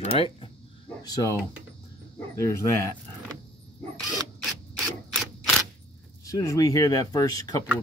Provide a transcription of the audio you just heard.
Right? So there's that. As soon as we hear that first couple of